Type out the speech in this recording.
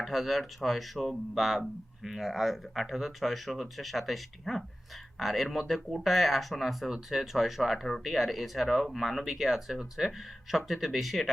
8600 বা 8600 হচ্ছে 27টি। হ্যাঁ, আর এর মধ্যে কোটায় আসন আছে হচ্ছে 618টি। আর এছাড়াও মানবিকে আছে হচ্ছে সবচেয়ে বেশি, এটা।